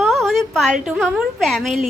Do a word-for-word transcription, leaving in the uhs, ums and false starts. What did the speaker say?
আমাদের পাল্টু মামুর ফ্যামিলি।